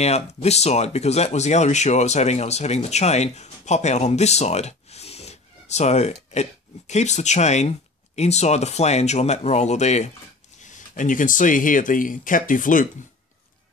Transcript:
Out this side, because that was the other issue I was having. I was having the chain pop out on this side. So it keeps the chain inside the flange on that roller there. And you can see here the captive loop.